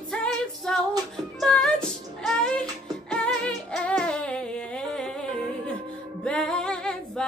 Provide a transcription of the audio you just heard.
Take so much, bad.